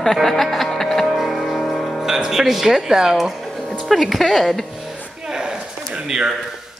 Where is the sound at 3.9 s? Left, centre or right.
Centre.